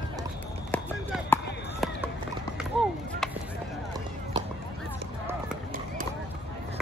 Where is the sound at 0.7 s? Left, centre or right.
Centre.